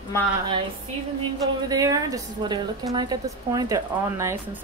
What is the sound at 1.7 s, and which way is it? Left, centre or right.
A woman's voice, centre.